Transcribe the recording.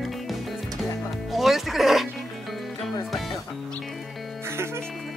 応援してくれ。